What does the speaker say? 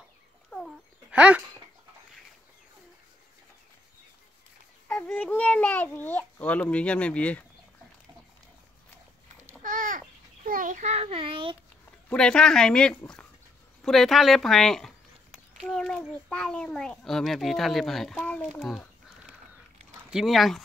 ฮะ อารมณ์อยู่เฮียนแม่บี โอ้ อารมณ์อยู่เฮียนแม่บี ผู้ใดทาให้ ผู้ใดทาให้มิก ผู้ใดทาเล็บให้ นี่แม่บีทาเล็บให้ เออ แม่บีทาเล็บให้ ทาเล็บให้ กินยัง